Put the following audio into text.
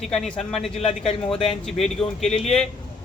ठिकाणी सन्मान्य जिल्हाधिकारी महोदयांची भेट घेऊन केलेली आहे.